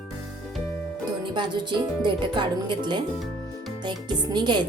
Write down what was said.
दोन्ही बाजूची देठं काढून घेतले. तर एक किसणी घ्यायची.